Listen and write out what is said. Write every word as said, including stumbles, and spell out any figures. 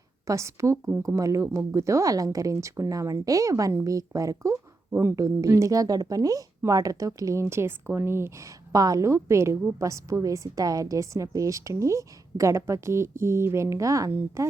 పసుపు కుంకుమలు ముగ్గుతో అలంకరించుకున్నామంటే one week వరకు ఉంటుంది. ముందుగా గడపని వాటర్తో క్లీన్ చేసుకొని పాలు, పెరుగు, పసుపు వేసి తయారు చేసిన పేస్ట్ని గడపకి ఈవెన్గా అంతా.